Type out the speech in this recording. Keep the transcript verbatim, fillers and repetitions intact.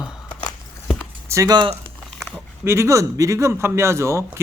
제가 미리근, 미리근 판매하죠.